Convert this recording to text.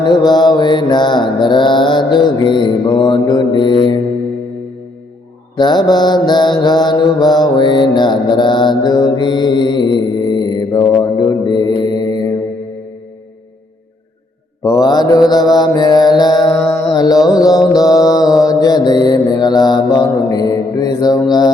Sabbadhammānubhāvena sadā sukhī bhavantu te. Sabbasaṅghānubhāvena sadā sukhī bhavantu te. Bhavatu sabbamaṅgalaṃ အလုံးစုံသော ကျက်သရေမင်္ဂလာပေါင်းတို့နှင့် တွေ့ဆုံကာ